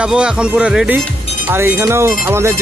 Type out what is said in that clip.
যাবো, এখন পুরো রেডি। আর এইখানেও আমাদের।